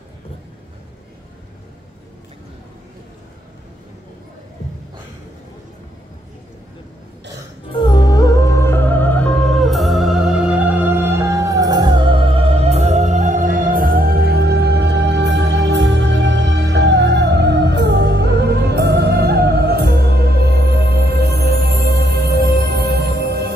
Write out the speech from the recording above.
(no speech)